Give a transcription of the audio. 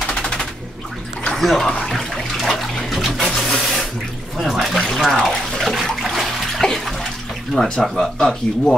God. What am I mouth? You want to talk about ucky water?